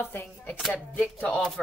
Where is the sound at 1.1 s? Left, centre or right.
Left.